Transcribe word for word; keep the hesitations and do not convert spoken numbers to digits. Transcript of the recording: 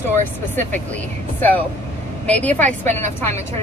Store specifically. So maybe if I spend enough time in Trader